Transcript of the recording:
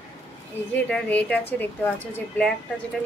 এই যে এটা রেড আছে, দেখতে পাচ্ছ যে ব্ল্যাকটা যেটা।